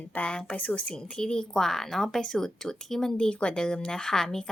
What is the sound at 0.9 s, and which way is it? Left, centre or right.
A woman's voice, centre.